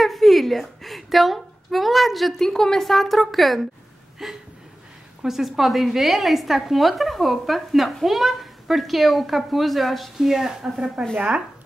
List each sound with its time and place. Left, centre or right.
0.0 s a woman's voice: centre
11.1 s speech: right